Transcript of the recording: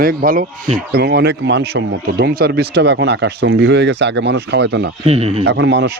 অনেক ভালো এবং অনেক মানসম্মত। ধমচার বীজটাও এখন আকাশচুম্বী হয়ে গেছে, আগে মানুষ খাওয়াইতো না, এখন মানুষ।